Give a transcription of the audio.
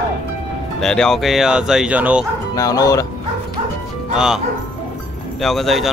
Để đeo cái dây cho nô. Nào nô đâu. À, đeo cái dây cho.